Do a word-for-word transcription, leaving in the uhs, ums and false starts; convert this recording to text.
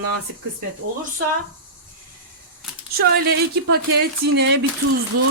Nasip kısmet olursa. Şöyle iki paket yine bir tuzlu.